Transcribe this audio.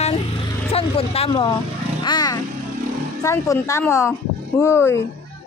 Saan punta mo? Ah, saan punta mo? Huy.